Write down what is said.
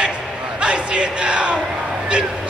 I see it now! The